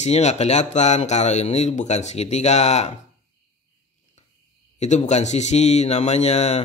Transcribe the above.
Sisinya nggak kelihatan kalau ini bukan segitiga. Itu bukan sisi namanya.